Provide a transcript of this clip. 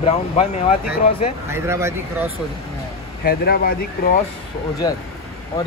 Brown भाई Mewati cross है, Hyderabadi cross हो हैदराबादी क्रॉस सोजत। और।